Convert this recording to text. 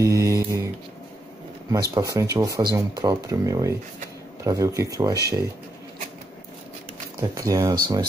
E mais pra frente eu vou fazer um próprio meu aí, pra ver o que que eu achei da criança, uma.